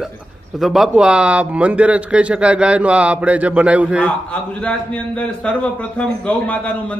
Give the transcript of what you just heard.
તો બાપુ, આ મંદિર જ કહી શકાય ગાયનું, આ આપણે જે બનાવ્યું છે? આ ગુજરાતની અંદર સર્વપ્રથમ ગૌ માતાનું મંદિર.